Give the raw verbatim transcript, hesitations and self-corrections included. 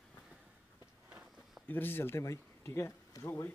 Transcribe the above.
इधर से चलते हैं भाई, ठीक है अशोक भाई।